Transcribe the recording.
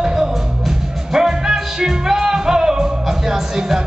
Murder she wrote. I can't sing that.